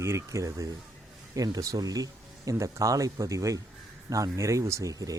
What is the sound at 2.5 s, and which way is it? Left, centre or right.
Speech, right.